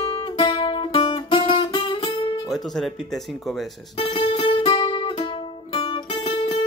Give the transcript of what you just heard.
O esto se repite 5 veces.